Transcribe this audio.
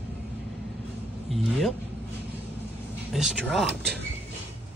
Yep, it's dropped.